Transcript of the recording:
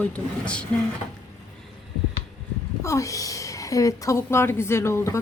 Koydum içine. Ay evet, tavuklar güzel oldu. Bak.